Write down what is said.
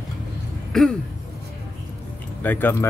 Đây cơm.